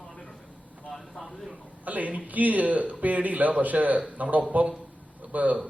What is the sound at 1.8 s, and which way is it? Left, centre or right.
A man's voice, right.